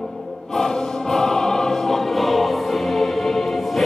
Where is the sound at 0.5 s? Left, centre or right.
Centre.